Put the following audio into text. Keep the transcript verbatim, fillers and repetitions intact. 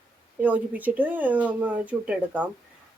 യോജിപ്പിച്ചിട്ട് ചുട്ടെടുക്കാം.